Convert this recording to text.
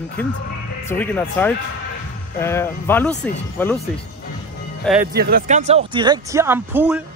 Kind, zurück in der Zeit. War lustig, war lustig. Das Ganze auch direkt hier am Pool.